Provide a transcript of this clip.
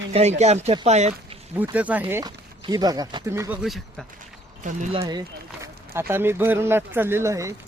कारण की आमच्या पायात भूतच आहे. ही बघा, तुम्ही बघू शकता, चाललेलो आहे. आता मी भैरवनाथ चाललेलो आहे.